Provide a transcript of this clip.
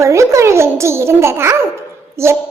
கொழு கொழுவென்று இருந்ததால்.